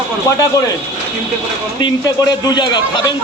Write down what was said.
কটা করে? তিনটে করে দু জায়গা খাবেন।